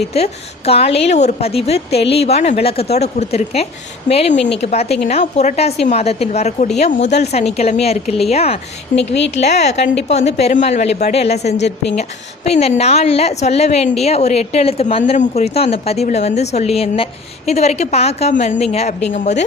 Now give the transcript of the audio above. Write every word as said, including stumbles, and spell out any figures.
குறித்து காலையில் ஒரு பதிவு தெளிவான விளக்கத்தோடு கொடுத்துருக்கேன். மேலும் இன்றைக்கி பார்த்தீங்கன்னா புரட்டாசி மாதத்தில் வரக்கூடிய முதல் சனிக்கிழமையாக இருக்குது இல்லையா? இன்றைக்கி வீட்டில் கண்டிப்பாக வந்து பெருமாள் வழிபாடு எல்லாம் செஞ்சுருப்பீங்க. இப்போ இந்த நாளில் சொல்ல வேண்டிய ஒரு எட்டு எழுத்து மந்திரம் குறித்தும் அந்த பதிவில் வந்து சொல்லியிருந்தேன். இது வரைக்கும் பார்க்காம இருந்தீங்க அப்படிங்கும்போது.